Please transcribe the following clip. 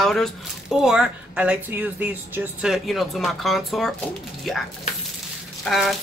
Powders, or I like to use these just to, you know, do my contour. Oh, yes.